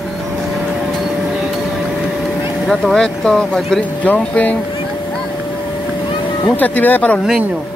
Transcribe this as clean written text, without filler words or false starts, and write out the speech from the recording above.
Mira todo esto, jumping. Muchas actividades para los niños.